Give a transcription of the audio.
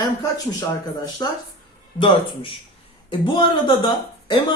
M kaçmış arkadaşlar? 4'müş. Bu arada da M.